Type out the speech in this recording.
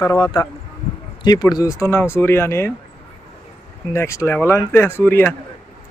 తర్వాత ఇప్పుడు చూస్తున్నాం సూర్యని. నెక్స్ట్ లెవెల్ అంటే సూర్య.